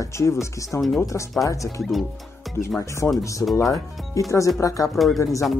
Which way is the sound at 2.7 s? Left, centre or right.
Left.